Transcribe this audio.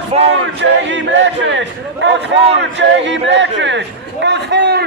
Pozwólcie im leczyć! Pozwólcie im leczyć! Pozwólcie!